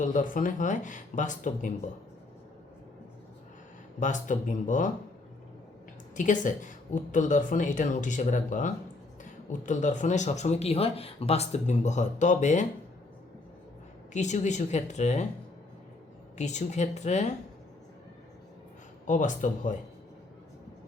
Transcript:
দর্পণে হয় বাস্তব বিম্ব, বাস্তব বিম্ব, ঠিক আছে। উত্তল দর্পণে, এটা নোট হিসেবে রাখবা, উত্তল দর্পণে সবসময় কি হয়? বাস্তব বিম্ব হয়। তবে কিছু কিছু ক্ষেত্রে অবাস্তব হয়।